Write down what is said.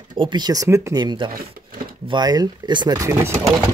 Ob ich es mitnehmen darf, weil es natürlich auch